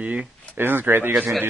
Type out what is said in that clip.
Isn't this great that you guys can do